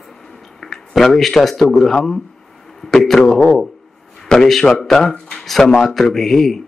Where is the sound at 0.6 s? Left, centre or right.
Centre.